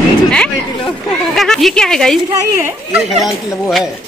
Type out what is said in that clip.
हैं? कहाँ? ये क्या है गाइस? मिठाई है। 1000 की वो है।